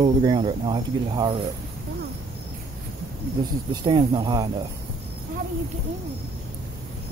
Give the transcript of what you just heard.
The ground right now. I have to get it higher up. Wow. The stand's not high enough. How do you get in?